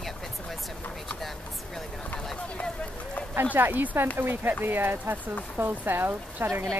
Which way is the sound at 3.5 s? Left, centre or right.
Right.